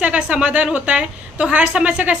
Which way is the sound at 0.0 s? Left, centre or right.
Centre.